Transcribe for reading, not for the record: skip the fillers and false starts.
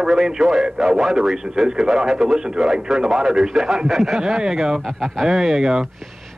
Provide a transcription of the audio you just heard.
Really enjoy it. One of the reasons is because I don't have to listen to it. I can turn the monitors down. There you go. There you go.